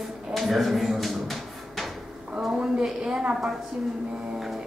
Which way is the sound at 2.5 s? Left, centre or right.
Right.